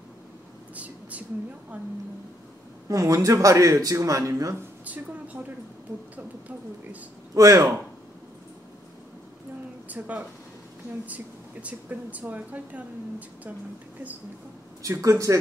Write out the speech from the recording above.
지금요? 아니요. 그럼 언제 발휘해요? 지금 아니면? 지금 발휘를 못 하고 있어요. 왜요? 그냥 제가 그냥 집 근처에 칼퇴하는 직장을 택했으니까. 집 근처에.